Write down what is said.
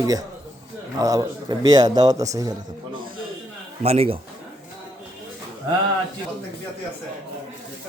বিয়া দাওয়াত আছে এখানে, মানিগাঁও। হ্যাঁ।